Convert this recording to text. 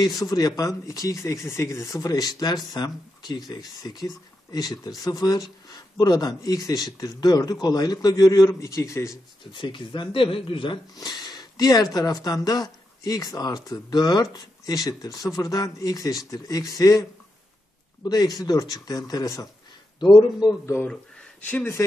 0 yapan 2x eksi 8'i 0 eşitlersem 2x eksi 8 eşittir 0. Buradan x eşittir 4'ü kolaylıkla görüyorum. 2x eşittir 8'den değil mi? Güzel. Diğer taraftan da x artı 4 eşittir 0'dan x eşittir eksi, bu da eksi 4 çıktı. Enteresan. Doğru mu? Doğru. Şimdi